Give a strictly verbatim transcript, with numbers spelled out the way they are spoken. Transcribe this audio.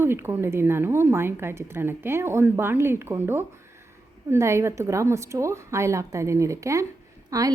ಇಟ್ಕೊಂಡಿದ್ದೀನಿ ನಾನು ಮಾವಿನಕಾಯಿ ಚಿತ್ರಾನ್ನಕ್ಕೆ. ಒಂದು ಬಾಣಲಿ ಇಟ್ಕೊಂಡು ಒಂದು ಐವತ್ತು ಗ್ರಾಮಷ್ಟು ಆಯಿಲ್ ಹಾಕ್ತಾಯಿದ್ದೀನಿ ಇದಕ್ಕೆ. ಆಯಿಲ್.